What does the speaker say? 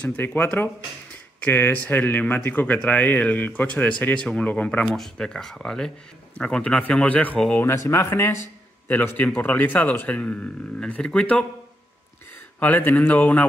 64, que es el neumático que trae el coche de serie según lo compramos de caja, ¿vale? A continuación os dejo unas imágenes de los tiempos realizados en el circuito, ¿vale? Teniendo una